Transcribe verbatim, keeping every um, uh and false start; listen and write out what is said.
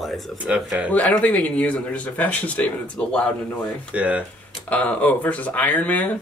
Of Okay. Well, I don't think they can use them. They're just a fashion statement. It's loud and annoying. Yeah. Uh, oh, versus Iron Man.